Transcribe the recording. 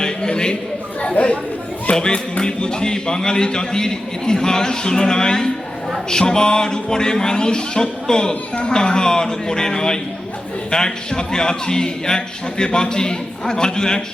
এলে। তবে তুমি বুঝি বাঙালি জাতির ইতিহাস শোনো নাই? সবার উপরে মানুষ সত্য, তাহার উপরে নাই। একসাথে আছি, একসাথে বাঁচি, আজও এক।